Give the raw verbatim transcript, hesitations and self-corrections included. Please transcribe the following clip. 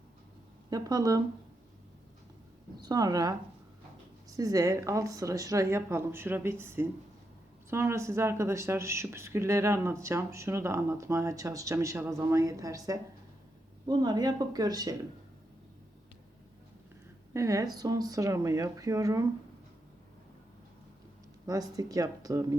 Yapalım. Sonra size alt sıra şurayı yapalım. Şura bitsin. Sonra size arkadaşlar şu püskülleri anlatacağım. Şunu da anlatmaya çalışacağım inşallah zaman yeterse. Bunları yapıp görüşelim. Evet, son sıramı yapıyorum. Lastik yaptığım.